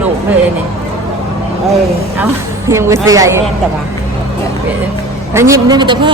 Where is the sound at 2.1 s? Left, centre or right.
Centre.